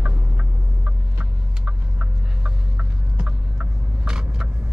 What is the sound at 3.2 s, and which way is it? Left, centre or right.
Vehicle, centre.